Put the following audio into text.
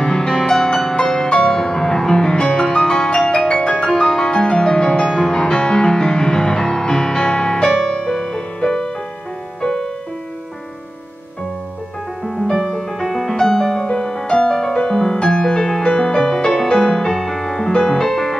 (no speech)